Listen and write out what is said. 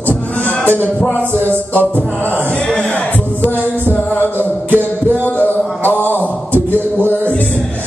In the process of time, for things to either get better or to get worse.